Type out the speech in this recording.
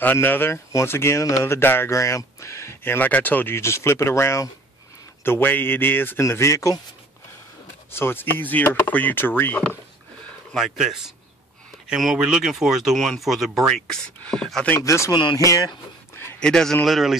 Once again, another diagram. And like I told you, you just flip it around the way it is in the vehicle, so it's easier for you to read like this. And what we're looking for is the one for the brakes. I think this one on here, it doesn't literally